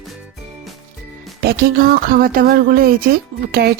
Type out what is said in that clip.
Packing হওয়া খাবার দাবারগুলো এই যে ক্যারেট।